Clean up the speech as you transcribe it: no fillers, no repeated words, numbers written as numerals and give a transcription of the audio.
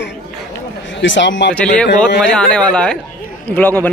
तो चलिए बहुत मजा आने वाला है ब्लॉग में बने।